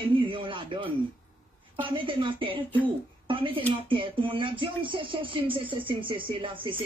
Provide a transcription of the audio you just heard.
Milyon ladan. Pa mete nan tèt ou, pa mete nan tèt ou, moun nan di, oh, m se sesi, m se sesi, m se sela, se.